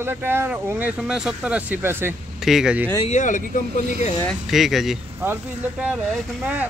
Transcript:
Tyre होंगे इसमें 70-80 पैसे। ठीक है जी। ये हल्की कंपनी के है। ठीक है जी। और पिछले टायर है इसमें।